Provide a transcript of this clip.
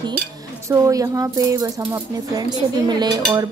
थी। सो यहाँ पे बस हम अपने फ्रेंड्स से भी मिले और।